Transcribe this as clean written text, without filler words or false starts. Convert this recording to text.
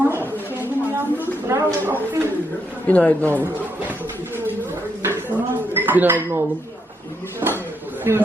Kendin uyandın. Bravo. Aferin. Günaydın oğlum. Günaydın oğlum.